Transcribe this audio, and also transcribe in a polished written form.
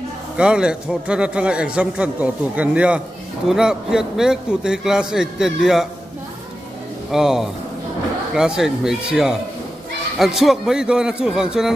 Kar leh thawh tan atanga exam tan tawh tur kan nia. Tuna phiat mek tu te hi class 8 te nia. Aw, class 8 hmeichhia an chhuak mai dawn a, chuvang chuan.